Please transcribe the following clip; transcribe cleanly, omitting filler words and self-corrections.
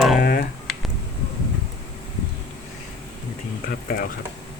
อย่าทิ้งคราบกาวครับ